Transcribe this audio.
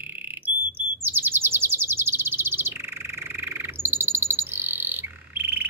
(no speech)